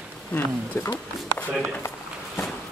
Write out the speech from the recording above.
C'est bon. Très bien.